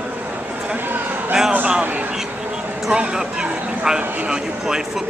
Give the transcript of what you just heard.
Okay. Now, growing up, you played football.